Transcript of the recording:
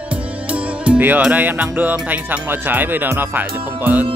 Thì ở đây em đang đưa âm thanh sang loa trái, bây giờ loa phải thì không có.